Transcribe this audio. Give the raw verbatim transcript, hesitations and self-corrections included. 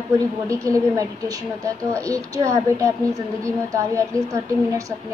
पूरी बॉडी के लिए भी मेडिटेशन होता है। तो एक जो हैबिट है अपनी ज़िंदगी में उतारी, at least thirty minutes अपने।